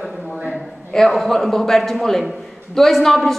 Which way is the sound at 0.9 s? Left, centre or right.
Centre.